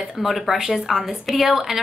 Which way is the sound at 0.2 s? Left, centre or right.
Centre.